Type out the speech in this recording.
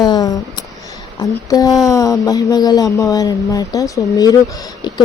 అంత మహిమగల అమ్మవారు అనమాట. సో మీరు ఇక్కడ.